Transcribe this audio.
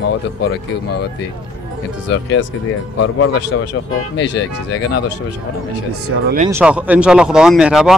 مواد خوراکی و مواد ارتزاقی است که دیگه کاربار داشته باشه خب میشه یک چیز، اگه نداشته باشه خب نمیشه. بسیار عالی. انشالله خداوند مهربان.